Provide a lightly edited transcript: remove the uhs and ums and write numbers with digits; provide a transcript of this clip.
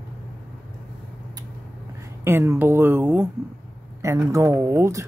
In blue and gold.